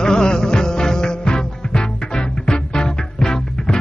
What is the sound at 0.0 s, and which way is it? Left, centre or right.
Music, centre.